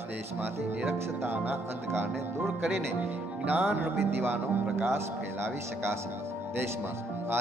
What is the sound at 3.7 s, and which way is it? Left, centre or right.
Speech, right.